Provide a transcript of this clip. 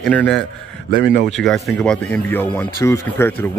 Internet, let me know what you guys think about the NB-01 2s compared to the